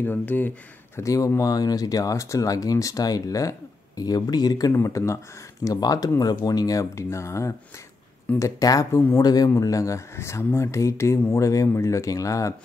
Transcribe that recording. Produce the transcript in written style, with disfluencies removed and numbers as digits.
இது வந்து Satyabhama university hostel அகெயின்ஸ்டாக இல்லை, எப்படி இருக்குன்னு மட்டும்தான். நீங்கள் பாத்ரூமில் போனீங்க அப்படின்னா இந்த டேப்பு மூடவே முடியலங்க, செம்ம டைட்டு, மூடவே முடியல, ஓகேங்களா.